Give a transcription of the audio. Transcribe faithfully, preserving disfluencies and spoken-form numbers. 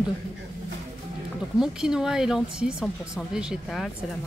Donc mon quinoa et lentilles cent pour cent végétal, c'est la marque.